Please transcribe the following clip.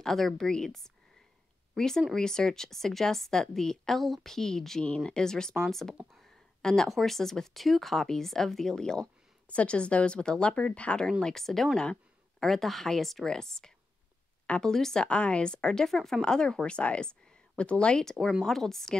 Other breeds. Recent research suggests that the LP gene is responsible, and that horses with two copies of the allele, such as those with a leopard pattern like Sedona, are at the highest risk. Appaloosa eyes are different from other horse eyes, with light or mottled skin.